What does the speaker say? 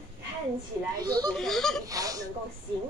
看起来就不像是一条能够行。